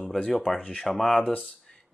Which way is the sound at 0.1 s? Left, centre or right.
Centre.